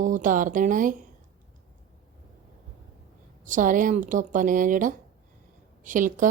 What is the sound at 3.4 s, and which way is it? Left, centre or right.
Speech, right.